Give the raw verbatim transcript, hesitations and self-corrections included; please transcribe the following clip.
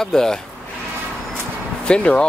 Have the fender all.